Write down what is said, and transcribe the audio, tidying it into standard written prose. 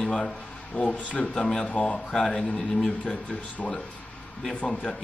Och slutar med att ha skäräggen i det mjuka ytterstålet. Det funkar.